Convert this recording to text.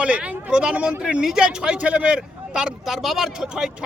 বলে প্রধানমন্ত্রী নিজে 6 ছেলে মেয়ের তার বাবার ছয়।